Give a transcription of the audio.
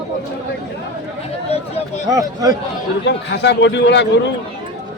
এরকম খাসা বডিওয়ালা গরু।